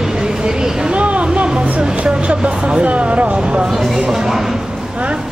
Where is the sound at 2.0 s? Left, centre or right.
Right.